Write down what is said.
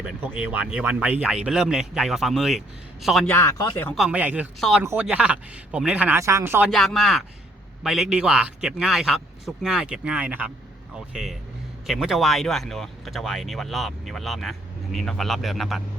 เหมือนพวก A1 A1 ใบใหญ่ไปเริ่มเลยใหญ่กว่าฝ่ามืออีกซ่อนยากข้อเสียของกล่องใบใหญ่คือซ่อนโคตรยาก ผมในฐานะช่างซ่อนยากมาก ใบเล็กดีกว่า เก็บง่ายครับ ซุกง่ายเก็บง่ายนะครับ โอเค เข็มก็จะไวด้วยดูก็จะไวนี่วัดรอบนี่วัดรอบนะนี่วัดรอบเดิมนะปัด